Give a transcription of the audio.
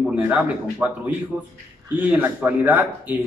Vulnerable con 4 hijos y en la actualidad.